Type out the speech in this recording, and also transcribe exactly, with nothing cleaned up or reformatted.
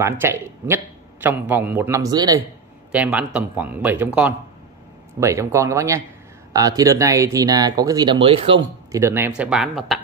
Bán chạy nhất trong vòng một năm rưỡi đây. Thì em bán tầm khoảng bảy trăm con, bảy trăm con các bác nhé. À, thì đợt này thì là có cái gì là mới không? Thì đợt này em sẽ bán và tặng.